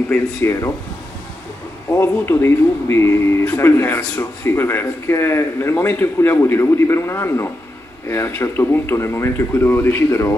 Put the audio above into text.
Pensiero. Ho avuto dei dubbi su quel verso, sì, perché nel momento in cui li ho avuti per un anno e a un certo punto, nel momento in cui dovevo decidere, ho